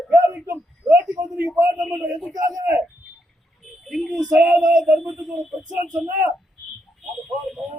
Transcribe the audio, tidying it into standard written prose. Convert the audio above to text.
பேருக்கும் ரோட்டுக்கு வந்து நீங்க போராட்டம் பண்ற எதுக்காக? இந்து சனாதன தர்மத்துக்கு ஒரு பிரச்சனை சொன்னா.